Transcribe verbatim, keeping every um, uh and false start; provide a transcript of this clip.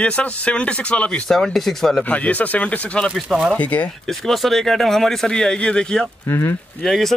ये सर छिहत्तर वाला पीस था ये। सेवेंटी सिक्स वाला पीस है, हाँ ये सर छिहत्तर वाला पीस था हमारा। ठीक है। इसके बाद सर एक आइटम हमारी सर ये आएगी, ये देखिए आप, हम्म ये आएगी सर।